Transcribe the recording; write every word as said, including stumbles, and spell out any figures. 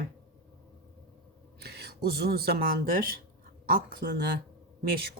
Uzun zamandır aklını meşgul